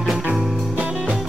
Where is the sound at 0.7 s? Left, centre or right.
Right.